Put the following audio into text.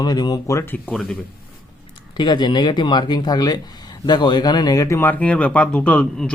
Remove করে ঠিক করে দেবে, ঠিক আছে? নেগেটিভ মার্কিং থাকলে দেখো, এখানে নেগেটিভ মার্কিংয়ের ব্যাপার দুটো।